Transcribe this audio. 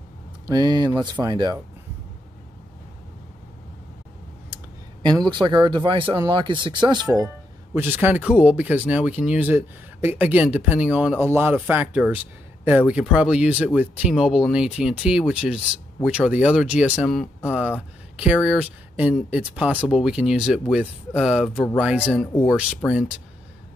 And let's find out. And it looks like our device unlock is successful, which is kind of cool because now we can use it, again, depending on a lot of factors. We can probably use it with T-Mobile and AT&T, which are the other GSM carriers, and it's possible we can use it with Verizon or Sprint.